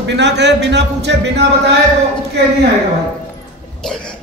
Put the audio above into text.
बिना कहे, बिना पूछे, बिना बताए तो उठ के नहीं आएगा भाई।